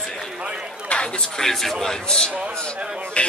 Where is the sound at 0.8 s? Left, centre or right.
Left.